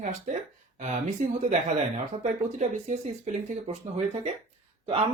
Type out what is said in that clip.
আসতে মিসিং হতে দেখা যায় না, অর্থাৎ প্রায় প্রতিটা বিসিএস স্পেলিং থেকে প্রশ্ন হয়ে থাকে। তো আমরা